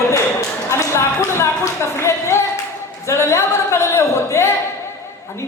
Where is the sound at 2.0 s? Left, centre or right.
Left.